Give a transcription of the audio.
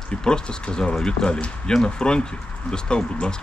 І просто сказала: "Віталій, я на фронті, достав, будь ласка.